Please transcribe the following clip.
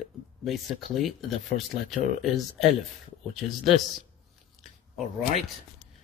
Basically, the first letter is Alef, which is this. All right.